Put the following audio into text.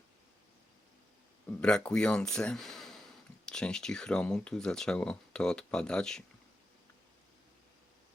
Brakujące części chromu, tu zaczęło to odpadać.